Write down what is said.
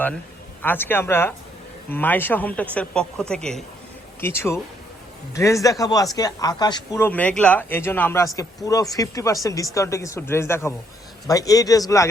আজকে আমরা মাইশা হোমটেক্সের পক্ষ থেকে কিছু ড্রেস দেখাবো। আজকে আকাশ পুরো মেঘলা, এই জন্য আমরা আজকে পুরো 50% ডিসকাউন্টে কিছু ড্রেস দেখাবো। ভাই, এই ড্রেসগুলো আগে।